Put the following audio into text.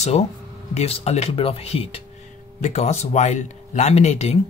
Also gives a little bit of heat, because while laminating